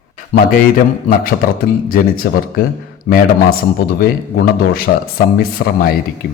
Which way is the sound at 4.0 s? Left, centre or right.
Left.